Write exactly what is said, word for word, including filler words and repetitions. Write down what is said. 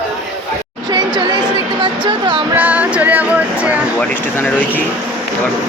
Train চলে এসেছে দেখতে পাচ্ছ, তো আমরা চলে যাবো হচ্ছে গুয়াহাটি স্টেশনে রয়েছি। এবার।